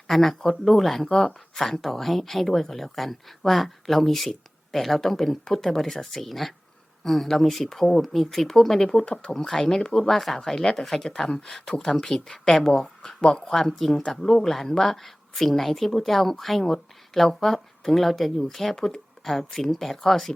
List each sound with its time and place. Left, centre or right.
0.1 s speech: centre